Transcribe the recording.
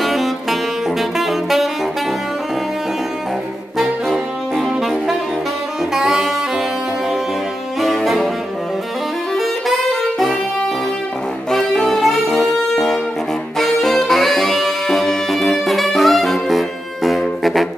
(no speech)